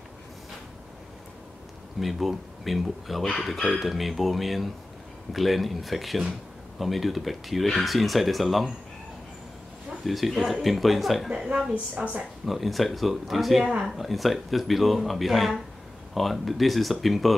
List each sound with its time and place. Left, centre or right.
2.0 s speech: centre
10.0 s speech: centre
11.2 s a woman's voice: centre
11.7 s a woman's voice: right
12.4 s speech: centre